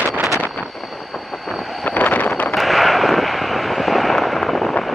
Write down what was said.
(no speech)